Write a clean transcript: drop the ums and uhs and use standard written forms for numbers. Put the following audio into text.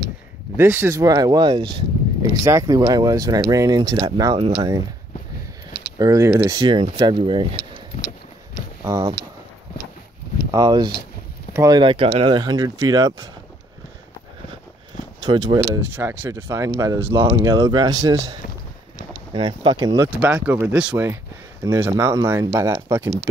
This is where I was, exactly where I was when I ran into that mountain lion earlier this year in February. I was probably like another 100 feet up towards where those tracks are defined by those long yellow grasses. And I fucking looked back over this way, and there's a mountain lion by that fucking